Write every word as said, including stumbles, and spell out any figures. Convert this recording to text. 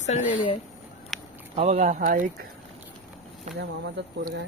चाललेली आहे. हा बघा, हा एक माझ्या मामाचाच पोरगा आहे.